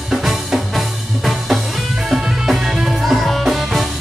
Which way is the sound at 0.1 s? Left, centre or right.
Centre.